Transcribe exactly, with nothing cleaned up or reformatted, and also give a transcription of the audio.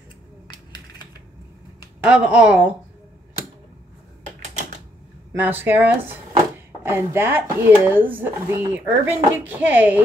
Of all mascaras, and that is the Urban Decay.